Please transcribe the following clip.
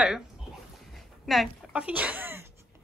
No. No, I think.